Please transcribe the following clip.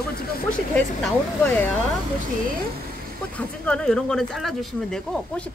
지금 꽃이 계속 나오는 거예요. 꽃 다진 거는 이런 거는 잘라주시면 되고, 꽃이.